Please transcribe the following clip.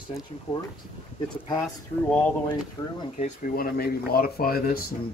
Extension cords. It's a pass through all the way through in case we want to maybe modify this and